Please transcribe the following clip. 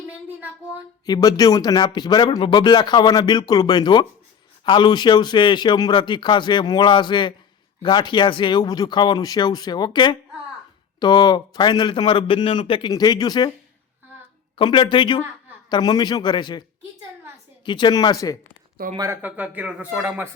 મહેંદીના કોન. એ બધું હું તને આપીશ, બરાબર? પણ બબલા ખાવાના બિલકુલ બંધ હો. આલુ સેવ છે, સેવ મમરા તીખા છે, મોળા છે, ગાંઠિયા છે, એવું બધું ખાવાનું, સેવ છે, ઓકે? હા. તો ફાઇનલી તમારું બંનેનું પેકિંગ થઈ ગયું છે? હા. કમ્પ્લીટ થઈ ગયું? હા. તાર મમ્મી શું કરે છે? કિચનમાં છે. કિચનમાં છે. તો અમારા કાકા કિરણ રસોડામાં છે.